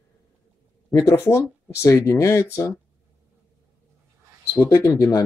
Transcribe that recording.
Микрофон соединяется с вот этим динамиком.